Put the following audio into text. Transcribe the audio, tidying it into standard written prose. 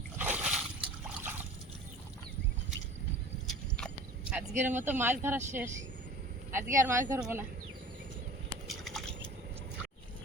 আজকের মতো মাছ ধরা শেষ, আজকে আর মাছ ধরবো না।